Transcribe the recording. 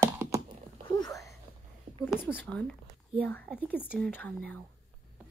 Whew. Well, this was fun. Yeah, I think it's dinner time now.